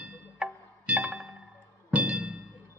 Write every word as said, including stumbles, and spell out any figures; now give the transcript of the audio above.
(no speech)